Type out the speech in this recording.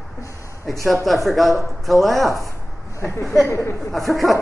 Except I forgot to laugh. I forgot.